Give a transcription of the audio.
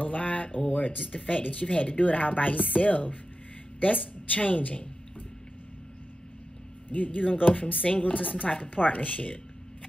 A lot, or just the fact that you've had to do it all by yourself. That's changing. You can go from single to some type of partnership.